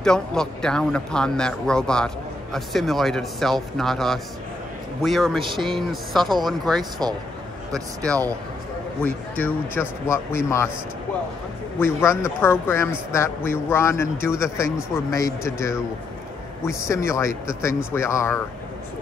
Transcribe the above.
Don't look down upon that robot, a simulated self, not us. We are machines, subtle and graceful, but still, we do just what we must. We run the programs that we run and do the things we're made to do. We simulate the things we are.